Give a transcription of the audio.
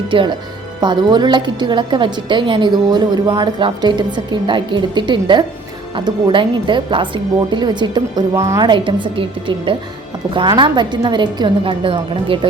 കിറ്റുകൾ. അപ്പോൾ അതുപോലുള്ള കിറ്റുകളൊക്കെ വെച്ചിട്ട് ഞാൻ ഇതുപോലെ ഒരുപാട് ക്രാഫ്റ്റ് ഐറ്റംസൊക്കെ ഉണ്ടാക്കി എടുത്തിട്ടുണ്ട്. അത് കൂടാഞ്ഞിട്ട് പ്ലാസ്റ്റിക് ബോട്ടിൽ വെച്ചിട്ടും ഒരുപാട് ഐറ്റംസൊക്കെ ഇട്ടിട്ടുണ്ട്. അപ്പോൾ കാണാൻ പറ്റുന്നവരൊക്കെ ഒന്ന് കണ്ടു നോക്കണം കേട്ടോ.